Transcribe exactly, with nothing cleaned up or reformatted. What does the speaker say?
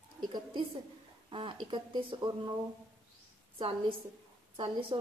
इकतीस, इकतीस और नौ चालीस, चालीस और।